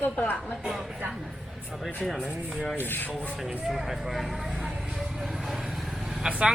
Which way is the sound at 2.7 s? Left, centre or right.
Left.